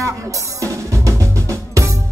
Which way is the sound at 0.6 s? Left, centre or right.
Right.